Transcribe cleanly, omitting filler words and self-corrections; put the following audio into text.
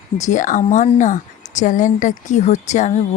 যে আমার না চ্যানেলটা কি হচ্ছে আমি।